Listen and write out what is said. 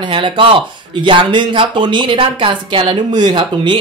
นะฮะแล้วก็อีกอย่างหนึ่งครับตัวนี้ในด้านการสแกนลายนิ้วมือครับตรงนี้